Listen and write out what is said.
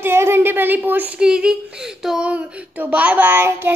13 घंटे पहले पोस्ट की थी। तो बाय बाय।